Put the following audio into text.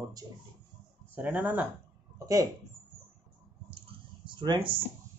Note చేయండి, సరేనా నాన్న? Okay students.